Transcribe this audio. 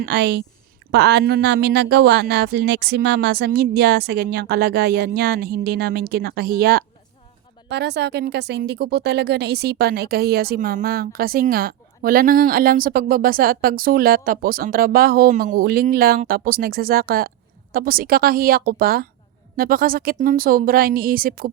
Ay paano namin nagawa na flinex si mama sa media sa ganyang kalagayan niya na hindi namin kinakahiya. Para sa akin kasi, hindi ko po talaga naisipan na ikahiya si mama. Kasi nga, wala nang alam sa pagbabasa at pagsulat, tapos ang trabaho, manguuling lang, tapos nagsasaka, tapos ikakahiya ko pa. Napakasakit nun sobra, iniisip ko.